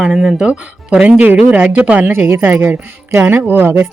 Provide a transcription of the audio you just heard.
ఆనందంతో పురంజయుడు రాజ్యపాలన చేయసాగాడు. కాన ఓ అగస్త్య.